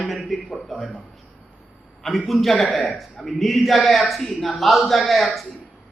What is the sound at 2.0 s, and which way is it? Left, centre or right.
A man's voice, centre.